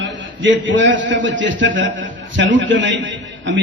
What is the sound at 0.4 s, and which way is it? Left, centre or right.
A man's voice, right.